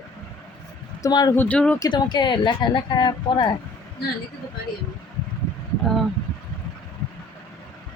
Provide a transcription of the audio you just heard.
তোমার হুজুরও কি তোমাকে লেখায় লেখায় পড়ায়? না, লিখে তো পারি আমি। ও।